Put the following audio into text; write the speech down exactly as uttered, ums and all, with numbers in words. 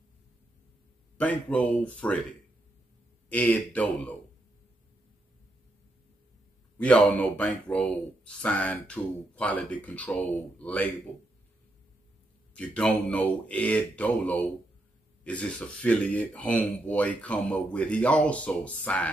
Bankroll Freddie, Ed Dolo. We all know Bankroll signed to Quality Control label. If you don't know, Ed Dolo is his affiliate homeboy he come up with. He also signed.